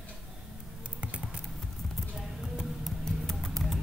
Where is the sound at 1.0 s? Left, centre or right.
Right.